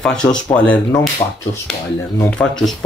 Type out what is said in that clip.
Faccio spoiler, non faccio spoiler, non faccio spoiler.